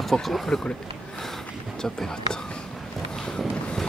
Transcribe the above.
こここれこれ。めっちゃペがあった。